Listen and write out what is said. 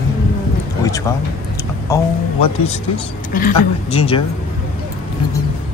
Which one? Oh, what is this? Ah, ginger.